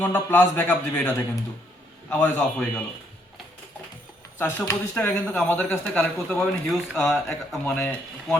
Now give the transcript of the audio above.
ঘন্টা plus backup দিবে এটাতে কিন্তু। আবার অফ হয়ে গেল। 425 টাকা কিন্তু আমাদের কাছ থেকে কালেক্ট করতে পারবেন। হিউজ মানে।